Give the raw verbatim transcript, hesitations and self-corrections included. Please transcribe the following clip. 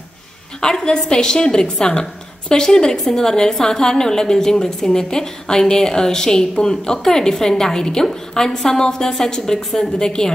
അടുത്തത് special BRICS ആണ്. Special BRICS എന്ന് പറഞ്ഞാൽ സാധാരണയുള്ള ബിൽഡിംഗ് ബ്രിക്സിൽ നിന്നൊക്കെ അതിന്റെ ഷേപ്പും ഒക്കെ ഡിഫറെന്റ് ആയിരിക്കും. And some of the such bricks ഇതൊക്കെയാണ്.